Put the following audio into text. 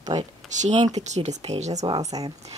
But she ain't the cutest page, that's what I'll say.